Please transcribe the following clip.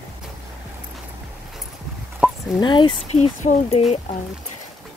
It's a nice peaceful day out.